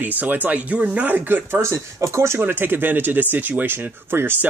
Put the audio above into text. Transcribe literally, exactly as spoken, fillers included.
So it's like, you're not a good person. Of course you're gonna take advantage of this situation for yourself.